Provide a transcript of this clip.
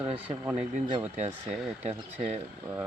অনেকদিন যাবতে আছে। এটা হচ্ছে।